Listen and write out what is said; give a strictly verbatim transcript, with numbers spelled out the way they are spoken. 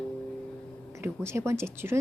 그리고 세 번째 줄은